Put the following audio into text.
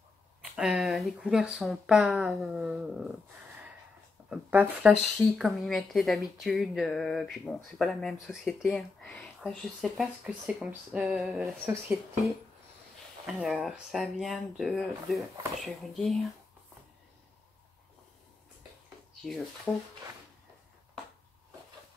Les couleurs sont pas flashy comme ils mettaient d'habitude. Puis bon, c'est pas la même société, hein. Là, je sais pas ce que c'est comme la société. Alors, ça vient de, je vais vous dire, si je trouve.